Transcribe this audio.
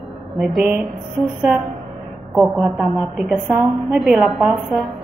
Maibé susar, koko hatama aplikasaun, maibé la pasa.